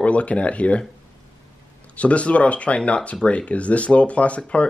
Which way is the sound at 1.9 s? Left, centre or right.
Left.